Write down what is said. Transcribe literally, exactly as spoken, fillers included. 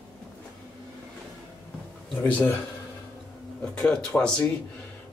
There is a, a courtoisie.